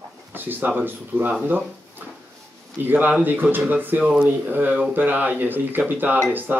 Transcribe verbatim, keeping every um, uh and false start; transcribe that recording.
Si stava ristrutturando, i grandi concentrazioni eh, operaie, il capitale stava